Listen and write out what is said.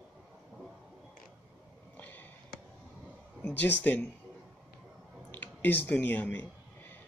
जिस दिन इस दुनिया में।